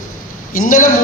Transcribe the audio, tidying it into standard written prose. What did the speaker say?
ഇന്നലെ.